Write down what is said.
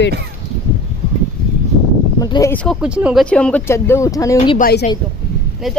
मतलब इसको कुछ नहीं होगा, सिर्फ हमको चद्दर उठानी होगी बारिश आई तो, नहीं तो।